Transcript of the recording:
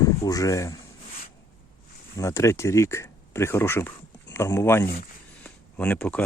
Уже на третій рік при хорошому нормуванні вони показують.